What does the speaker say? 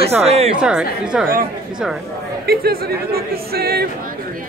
He's all right. He's all right. He's all right. He's all right. He doesn't even look the same.